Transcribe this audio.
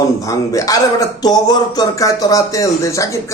ভাঙবে। আরে বেটা, তগর তরকায় তোরা তেল দে, সাকিব।